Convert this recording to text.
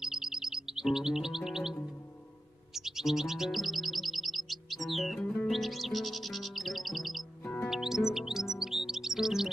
(no speech)